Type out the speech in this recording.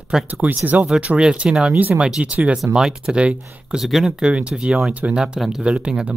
The practical uses of virtual reality. Now I'm using my G2 as a mic today because we're going to go into VR, into an app that I'm developing at the